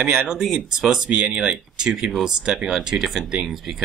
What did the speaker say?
I mean, I don't think it's supposed to be any, like, two people stepping on two different things because.